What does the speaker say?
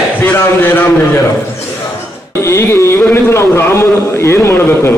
ಶ್ರೀರಾಮ್ ಜಯ ರಾಮ್ ಜಯ ಜಯ ರಾಮ್. ಈಗ ಇವಾಗಲಿಂದ ನಾವು ರಾಮ ಏನು ಮಾಡಬೇಕು?